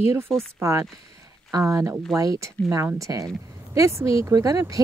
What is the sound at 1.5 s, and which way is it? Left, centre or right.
Speech, right.